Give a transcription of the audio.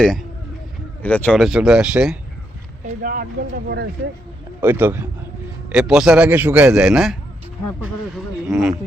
এটা চরে চলে আসে। ওই তো এ পচার আগে শুকায় যায় না? হুম।